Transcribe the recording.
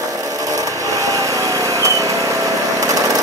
(no speech)